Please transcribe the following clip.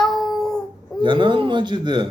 Yanağın mı acıdı?